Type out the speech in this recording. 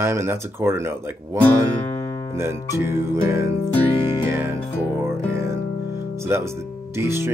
And that's a quarter note, like 1, and then 2 and 3 and 4 and. So that was the D string.